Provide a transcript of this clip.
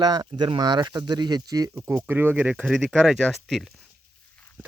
जर महाराष्ट्रात जरी ह्याची कोकरी वगैरे खरेदी करायची असतील.